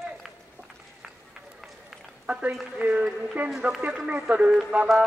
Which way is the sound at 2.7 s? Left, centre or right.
Centre.